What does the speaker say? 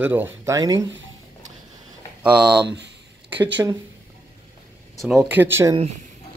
Little dining, kitchen. It's an old kitchen.